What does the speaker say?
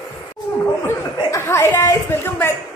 Hi guys, welcome back.